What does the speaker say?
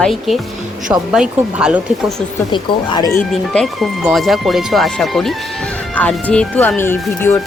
সবাই খুব ভালো থেকো, সুস্থ থেকো, আর এই দিনটায় খুব মজা করেছো আশা করি। আর যেহেতু আমি এই ভিডিওটা